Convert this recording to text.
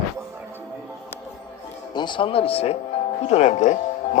Hayvanlardı. İnsanlar ise bu dönemde.